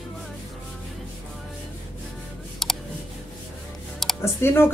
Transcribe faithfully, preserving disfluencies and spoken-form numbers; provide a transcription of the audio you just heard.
आस्तीनों।